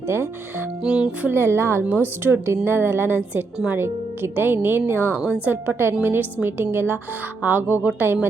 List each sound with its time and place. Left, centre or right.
0.1 s speech: right
0.8 s speech: centre
1.3 s speech: right
1.9 s a woman's voice: right